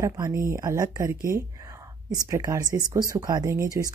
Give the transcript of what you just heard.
पानी अलग करके इस प्रकार से इसको सुखा देंगे। जो इसका